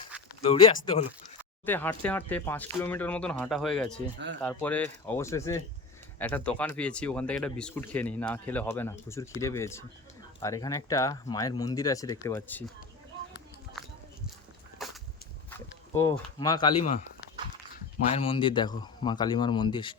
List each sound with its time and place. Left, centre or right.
0.4 s speech: centre
14.8 s whip: centre
15.4 s speech: centre
18.1 s speech: centre